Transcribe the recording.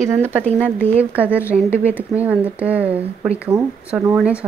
இது வந்து பார்த்திங்கன்னா தேவ் கதிர் ரெண்டு பேர்த்துக்குமே வந்துட்டு பிடிக்கும். ஸோ நோனே.